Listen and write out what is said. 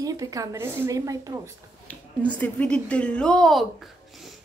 Bine, pe cameră se vede mai prost. Nu se vede deloc.